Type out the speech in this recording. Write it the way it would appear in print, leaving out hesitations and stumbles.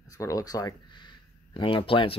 That's what it looks like. And I'm going to plant some.